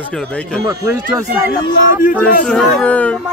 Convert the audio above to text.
Gonna make it. Come on, please, Justin. We love you, Justin.